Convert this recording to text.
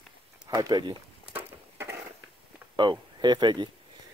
Hi, Peggy. Oh, hey, Peggy.